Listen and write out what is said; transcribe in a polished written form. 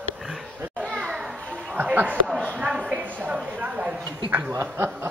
Kiek mer.